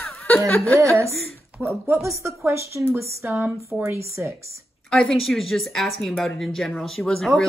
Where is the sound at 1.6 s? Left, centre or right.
Right.